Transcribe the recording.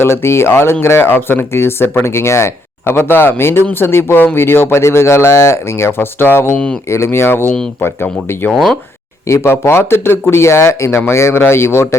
அழுத்தி ஆளுங்கிற ஆப்ஷனுக்கு செட் பண்ணிக்கோங்க. அப்போ தான் மீண்டும் சந்திப்போம் வீடியோ பதிவுகளை நீங்கள் ஃபஸ்ட்டாகவும் எளிமையாகவும் பார்க்க முடியும். இப்போ பார்த்துட்டு இருக்கக்கூடிய இந்த மகேந்திரா இவோடெக்.